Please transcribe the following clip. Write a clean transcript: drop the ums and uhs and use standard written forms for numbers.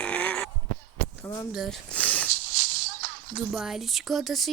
Tamamdır. Dubai çikolatası.